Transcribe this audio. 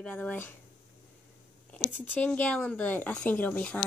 By the way. It's a 10-gallon, but I think it'll be fine.